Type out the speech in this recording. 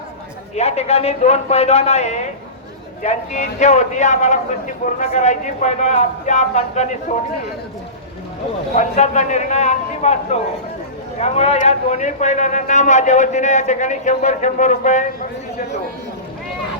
या ठिकाणी दोन पैलवान आहे, त्यांची इच्छा होती आम्हाला कुस्ती पूर्ण करायची. पैलवान आमच्या पंचांनी सोडली. पंचाचा निर्णय अंतिम असतो, त्यामुळे या दोन्ही पैलवानांना माझ्या वतीने या ठिकाणी 100-100 रुपये बक्षीस देतो.